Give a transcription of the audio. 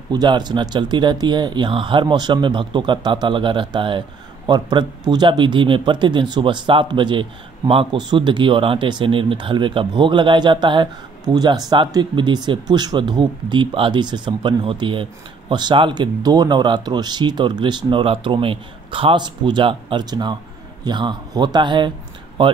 पूजा अर्चना चलती रहती है। यहाँ हर मौसम में भक्तों का तांता लगा रहता है और पूजा विधि में प्रतिदिन सुबह 7 बजे माँ को शुद्ध घी और आटे से निर्मित हलवे का भोग लगाया जाता है। पूजा सात्विक विधि से पुष्प, धूप, दीप आदि से संपन्न होती है और साल के 2 नवरात्रों, शीत और ग्रीष्म नवरात्रों में खास पूजा अर्चना यहाँ होता है। और।